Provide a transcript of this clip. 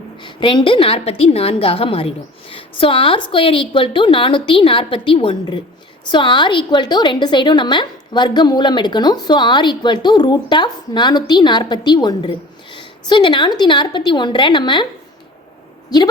2 44ஆக மாறிடும். So r square equal to 441. So r equal to ரெண்டு சைடும் நம்ம வர்க்க மூலம் எடுக்கணும். So r equal to root of 441. So இந்த 441ஐ நம்ம